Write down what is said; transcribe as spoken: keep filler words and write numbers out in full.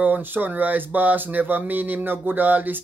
Sunrise boss never mean him no good all this.